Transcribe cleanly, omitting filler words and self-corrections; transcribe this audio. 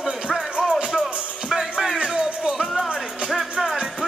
Rap author, make me melodic, hypnotic.